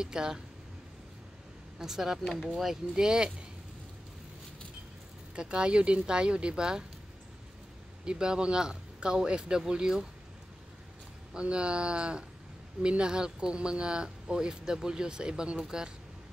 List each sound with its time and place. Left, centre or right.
0.0 s speech: centre
1.8 s speech: centre
5.3 s speech: centre
8.0 s speech: centre
11.3 s speech: centre